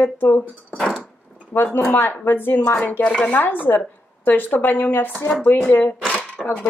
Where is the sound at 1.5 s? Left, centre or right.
Left.